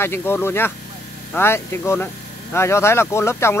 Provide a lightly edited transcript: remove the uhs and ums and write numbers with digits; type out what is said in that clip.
Trên côn luôn nhá. Đấy, trên côn đấy. Cho thấy là côn lớp trong.